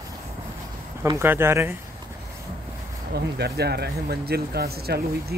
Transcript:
हम कहाँ जा रहे हैं? हम घर जा रहे हैं। मंजिल कहाँ से चालू हुई थी?